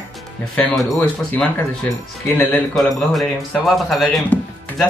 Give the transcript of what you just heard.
יפה מאוד, או, יש פה סימן כזה של skin לליל כל הבראולרים, סבבה חברים. זה.